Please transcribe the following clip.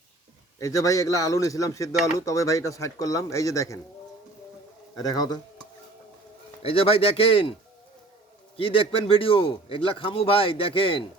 এই যে ভাই এগুলা আলু নিয়েছিলাম, সিদ্ধ আলু, তবে ভাই এটা সাইড করলাম। এই যে দেখেন, দেখাও তো, এই যে ভাই দেখেন কি দেখবেন ভিডিও, এগুলা খামু ভাই দেখেন।